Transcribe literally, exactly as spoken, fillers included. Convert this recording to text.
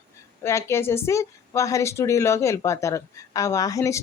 వ్యాకేసేసి వాహిని స్టూడియోలోకి వెళ్ళిపోతారు. ఆ వాహిని.